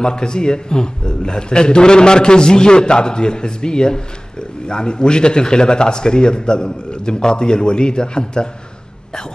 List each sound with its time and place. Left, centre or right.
0.0 s a man's voice: left